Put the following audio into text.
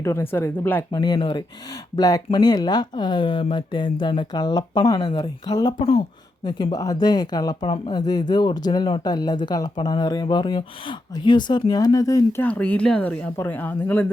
പറയും, സാർ ഇത് ബ്ലാക്ക് മണിയാണ് പറയും. ബ്ലാക്ക് മണിയല്ല, മറ്റേ എന്താണ് കള്ളപ്പണമാണെന്ന് പറയും. കള്ളപ്പണമോ നോക്കുമ്പോൾ അതെ കള്ളപ്പണം, ഇത് ഒറിജിനൽ നോട്ടല്ല, ഇത് കള്ളപ്പണമാണെന്ന് പറയും. അപ്പോൾ പറയും, അയ്യോ സാർ ഞാനത് എനിക്കറിയില്ല എന്ന് പറയും. അപ്പോൾ പറയും, ആ നിങ്ങളെന്ത്.